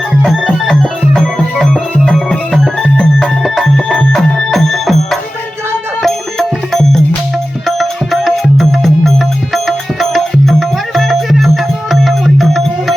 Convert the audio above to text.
ஒருவர் சிறந்த பூமி உண்டு.